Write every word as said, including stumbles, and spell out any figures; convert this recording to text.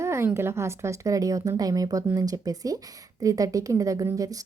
ఇంక ఇలా ఫాస్ట్ ఫాస్ట్గా రెడీ అవుతున్నాం, టైం అయిపోతుందని చెప్పేసి త్రీ థర్టీకి ఇంటి దగ్గర నుంచి అయితే.